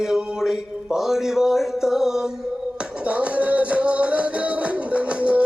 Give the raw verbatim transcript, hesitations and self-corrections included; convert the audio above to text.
പാടി വാഴ്ത്താം താരജാലക വൃന്ദങ്ങൾ.